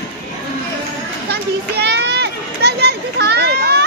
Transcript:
暂停线，不要去他。